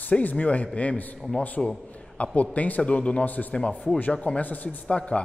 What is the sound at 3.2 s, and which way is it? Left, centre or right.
A man's voice, left.